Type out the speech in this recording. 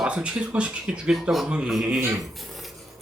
맛을 최소화시키게 주겠다고 형이.